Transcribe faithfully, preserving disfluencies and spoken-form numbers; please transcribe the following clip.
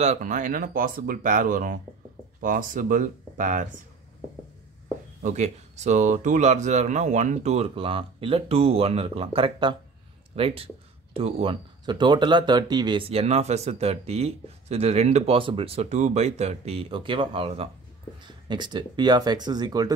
இருக்குன்னா என்னென்ன பாசிபிள் பேர் வரும்? Possible pairs, okay. So two லார்ஜராக இருக்குன்னா ஒன் டூ இருக்கலாம், இல்லை டூ ஒன் இருக்கலாம், கரெக்டாக? Right, two one. So டோட்டலாக thirty ways, n of S thirty. So இது ரெண்டு possible, so two by thirty, ஓகேவா? அவ்வளோதான். Next, P of X is equal to.